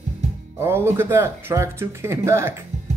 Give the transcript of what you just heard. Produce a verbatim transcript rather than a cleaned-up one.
Oh, look at that. Track two came back.